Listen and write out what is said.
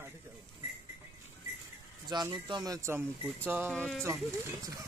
ଜାନୁ ତମେ ଚମକୁଚ, ଚମକୁଚ।